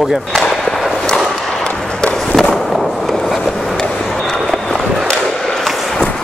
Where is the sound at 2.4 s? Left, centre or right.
Centre.